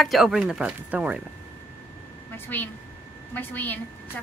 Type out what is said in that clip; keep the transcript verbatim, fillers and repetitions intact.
Back to opening the presents. Don't worry about it. My sween. My sween.